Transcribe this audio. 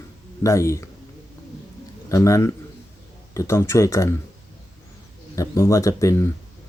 ได้อีก ดังนั้น จะต้องช่วยกัน นะไม่ว่าจะเป็น